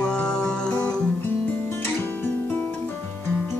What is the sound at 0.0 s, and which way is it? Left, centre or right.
Music, centre.